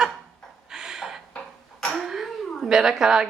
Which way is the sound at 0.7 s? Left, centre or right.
Centre.